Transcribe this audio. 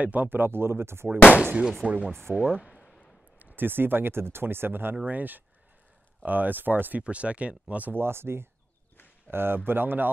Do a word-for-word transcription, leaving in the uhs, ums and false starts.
Bump it up a little bit to forty-one two or forty-one four to see if I can get to the twenty-seven hundred range uh, as far as feet per second muzzle velocity. Uh, but I'm gonna